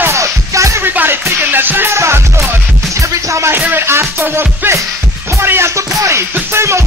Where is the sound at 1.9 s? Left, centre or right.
Right.